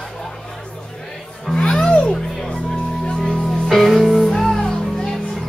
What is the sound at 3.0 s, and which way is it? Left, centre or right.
Music, left.